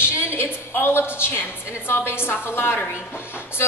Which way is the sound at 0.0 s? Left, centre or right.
Left.